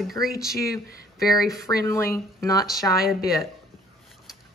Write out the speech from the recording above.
Greet you, very friendly, not shy a bit.